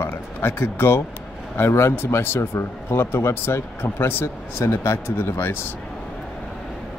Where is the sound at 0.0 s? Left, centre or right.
Left.